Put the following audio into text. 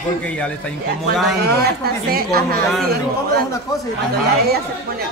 Porque ya le está incomodando. Incomodando. Incómodo es una cosa y Cuando ya ella se pone.